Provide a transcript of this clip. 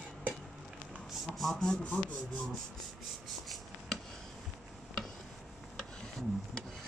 あ、触ってないとそうだよ。